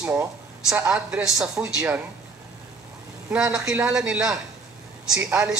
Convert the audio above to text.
Sa address sa Fujian na nakilala nila si Alice.